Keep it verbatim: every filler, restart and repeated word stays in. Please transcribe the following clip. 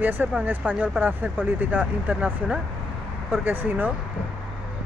Sepan español para hacer política internacional, porque si no.